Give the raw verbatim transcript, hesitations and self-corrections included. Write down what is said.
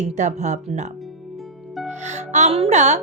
চিন্তা ভাবনা। আমরা।